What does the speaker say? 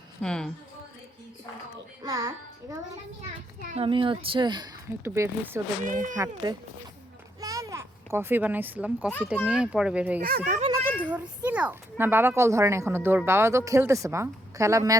হুম। আমি হচ্ছে একটু বের হয়েছি ওদের নিয়ে হাঁটতে। কফি বানাইছিলাম, কফিটা নিয়ে পরে বের হয়ে গেছি। বাবা নাকি ধরছিল? না, বাবা কল ধরে না এখনো। দৌড়, বাবা তো খেলতেছে মা, খেলা ম্যাচ।